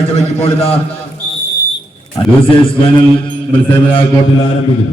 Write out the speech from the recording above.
കാഴ്ചവെക്കുമ്പോൾ ഇതാ losers final മത്സരം കോർട്ടിൽ ആരംഭിക്കുന്നു.